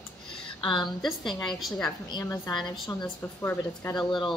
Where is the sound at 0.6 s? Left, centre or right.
Left.